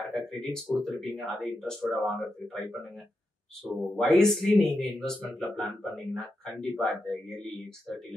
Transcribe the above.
யாருக்கா கிரெடிட்ஸ் கொடுத்துருப்பீங்க, அதே இன்ட்ரெஸ்டோட வாங்குறதுக்கு ட்ரை பண்ணுங்க. ஸோ வைஸ்லி நீங்கள் இன்வெஸ்ட்மெண்ட்ல பிளான் பண்ணீங்கன்னா கண்டிப்பாக at the early age 30ல.